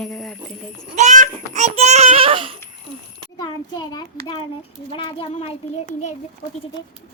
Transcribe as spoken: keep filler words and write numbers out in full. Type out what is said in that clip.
കാട്ടിലേക്ക്. ഇത് കാണിച്ചു തരാം. ഇതാണ് ഇവിടെ ആദ്യം അമ്മ മയിൽപ്പീലി ഇത് ഒട്ടിച്ചിട്ട്.